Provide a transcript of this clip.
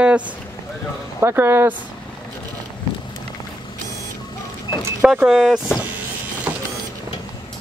Bye, Chris. Bye, Chris.